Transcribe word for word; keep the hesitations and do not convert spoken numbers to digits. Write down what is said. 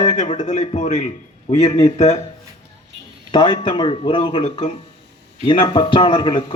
தாயக விடுதலைப் போரில் உயிர் நீத்த தாய் தமிழ் உறவுகளுக்கும் இனப்பற்றாளர்களுக்கும்.